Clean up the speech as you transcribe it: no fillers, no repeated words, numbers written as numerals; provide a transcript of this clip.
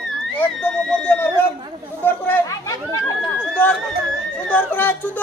একদম উপর দিয়ে মারবেন, সুন্দর করে, সুন্দর সুন্দর করে, সুন্দর।